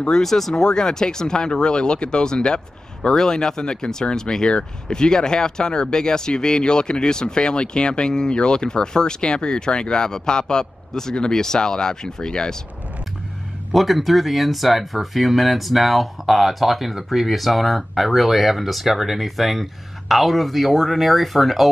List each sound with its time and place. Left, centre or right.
0.1 s speech: centre
0.7 s speech: centre
13.7 s speech: centre